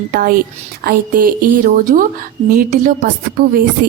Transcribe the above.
ఉంటాయి. అయితే ఈరోజు నీటిలో పసుపు వేసి.